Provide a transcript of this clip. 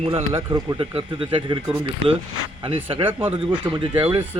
मुलांना खरं खोटं तिथं त्या ठिकाणी करून घेतलं. आणि सगळ्यात महत्त्वाची गोष्ट म्हणजे ज्यावेळेस.